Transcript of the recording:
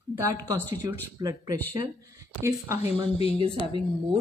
That constitutes blood pressure. If a human being is having more